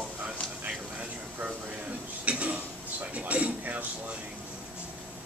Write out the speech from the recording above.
All kinds of anger management programs, psychological counseling.